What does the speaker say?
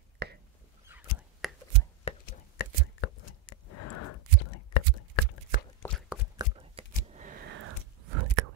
Flick, flick, flick, flick, flick, flick, flick, flick, flick, flick, flick, flick.